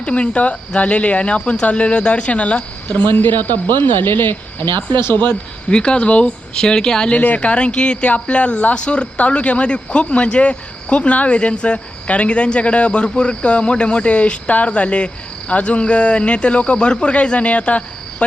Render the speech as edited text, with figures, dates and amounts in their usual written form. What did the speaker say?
8 मिनटं झालेले आणि आपण चाललेलो दर्शनाला. तर मंदिर आता बंद झालेलं आहे आणि आपल्यासोबत विकास भाऊ शेळके आलेले आहे, कारण की ते आपल्या लासूर तालुक्यामध्ये खूप म्हणजे खूप नाव आहे त्यांचं, कारण की त्यांच्याकडं भरपूर मोठे मोठे स्टार झाले, अजून नेते लोक भरपूर काही जण आहे आता.